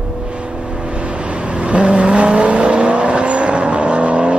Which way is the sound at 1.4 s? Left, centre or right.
Right.